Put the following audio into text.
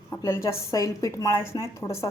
आपल्याला जास्त सैल पीठ मळायचं नाही, थोडंसं.